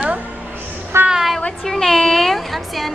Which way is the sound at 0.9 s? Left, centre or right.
Right.